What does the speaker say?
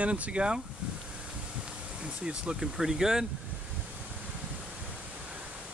Minutes ago. You can see it's looking pretty good.